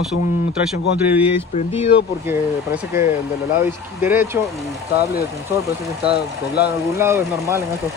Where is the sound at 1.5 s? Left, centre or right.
Left.